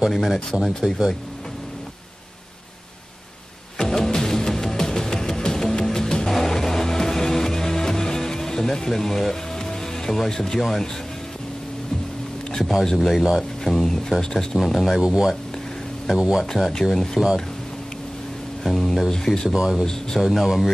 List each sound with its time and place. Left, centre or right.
0.1 s speech: centre
3.7 s music: centre
12.9 s speech: centre
13.4 s a sound: centre
14.3 s speech: centre
15.0 s speech: centre
16.9 s speech: centre
18.6 s speech: centre
19.0 s speech: centre
19.5 s speech: centre
19.8 s speech: centre
20.2 s speech: centre